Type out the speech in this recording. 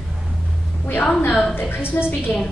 We all know that Christmas began